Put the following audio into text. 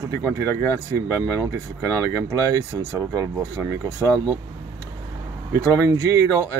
Tutti quanti ragazzi, benvenuti sul canale Gameplays, un saluto al vostro amico Salvo. Mi trovo in giro e